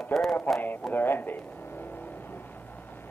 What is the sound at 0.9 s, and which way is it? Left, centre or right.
Speech, left.